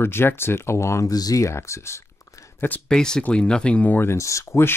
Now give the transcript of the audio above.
Projects it along the z-axis. That's basically nothing more than squishing.